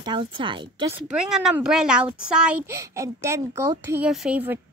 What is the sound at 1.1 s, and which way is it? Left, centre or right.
Speech, centre.